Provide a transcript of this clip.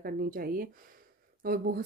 करनी चाहिए। और बहुत।